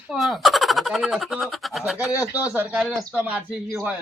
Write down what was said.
સરકારી રસ્તો, સરકારી રસ્તો, સરકારી રસ્તો આરસીસી હોય.